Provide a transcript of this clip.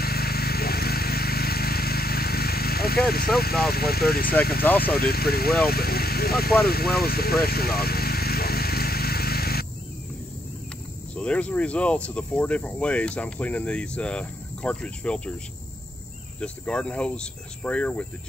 Okay, the soap nozzle in 30 seconds also did pretty well, but not quite as well as the pressure nozzle. So there's the results of the four different ways I'm cleaning these cartridge filters. Just the garden hose sprayer with the